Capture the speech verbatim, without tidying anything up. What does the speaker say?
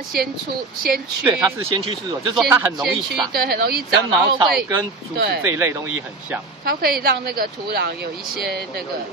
先出先驱，对，它是先驱树种，就是说它很容易长，对，很容易长，跟茅草、跟竹子这一类东西很像。它可以让那个土壤有一些那个。